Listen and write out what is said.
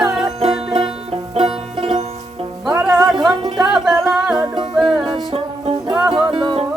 একদিন। 12 ঘন্টা বেলা ডুবে সন্ধ্যা হলো।